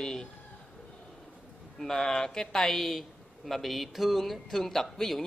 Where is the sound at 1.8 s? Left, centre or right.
Centre.